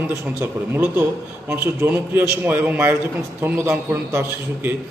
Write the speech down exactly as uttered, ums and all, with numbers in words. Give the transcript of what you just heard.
সঞ্চার করে। মূলত মানুষের যৌনক্রিয়ার সময় এবং মায়ের যখন স্তন্যদান করেন তার শিশুকে।